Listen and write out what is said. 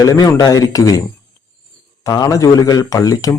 എളിമയുണ്ടായിരിക്കുകയും താണ ജോലികൾ പള്ളിക്കും.